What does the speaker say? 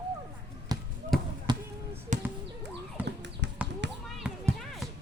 ไม่ มันไม่ได้